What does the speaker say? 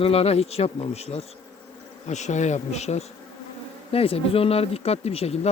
Buralara hiç yapmamışlar. Aşağıya yapmışlar. Neyse, biz onları dikkatli bir şekilde.